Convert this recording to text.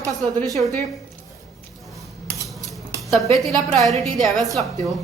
असलं तरी शेवटी तब्येतीला प्रायोरिटी द्याव्याच लागते हो.